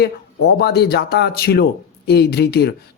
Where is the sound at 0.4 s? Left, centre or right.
Left.